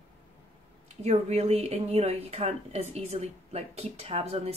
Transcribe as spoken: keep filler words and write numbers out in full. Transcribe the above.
You're really, and you know, you can't as easily like keep tabs on this.